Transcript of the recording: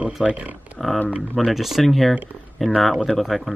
Looked like when they're just sitting here and not what they look like when